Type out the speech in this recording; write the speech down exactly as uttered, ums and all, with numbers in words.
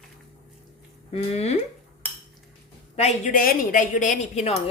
หืม ได้อยู่เด้นี่ได้อยู่เด้นี่พี่น้อง.